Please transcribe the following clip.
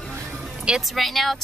It's right now